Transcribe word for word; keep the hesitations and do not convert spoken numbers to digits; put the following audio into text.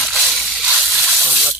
നമ്മളെ.